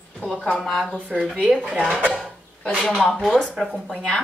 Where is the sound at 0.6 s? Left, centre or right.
Centre.